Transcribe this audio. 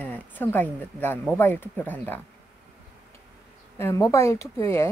선거인단 모바일 투표를 한다. 모바일 투표에.